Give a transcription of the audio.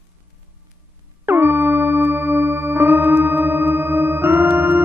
(no speech)